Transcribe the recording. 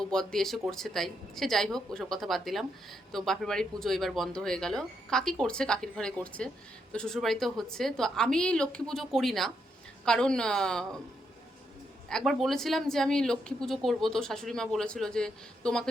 বদ্দি এসে করছে, তাই সে যাই হোক, ওসব কথা বাদ দিলাম। তো বাপের বাড়ির পুজো এবার বন্ধ হয়ে গেল। কাকি করছে, কাকির ঘরে করছে, তো শ্বশুরবাড়িতেও হচ্ছে। তো আমি লক্ষ্মী পুজো করি না, কারণ একবার বলেছিলাম যে আমি লক্ষ্মী পুজো করব, তো শাশুড়ি মা বলেছিল যে তোমাকে।